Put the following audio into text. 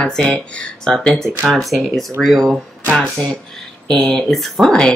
Content. It's authentic content. It's real content, and it's fun.